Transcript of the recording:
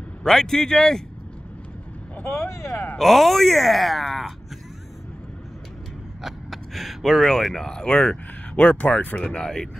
Right, TJ? Oh yeah. Oh yeah. We're really not. We're parked for the night.